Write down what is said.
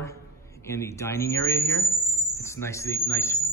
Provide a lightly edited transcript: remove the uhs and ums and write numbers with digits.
In the dining area here, it's nice.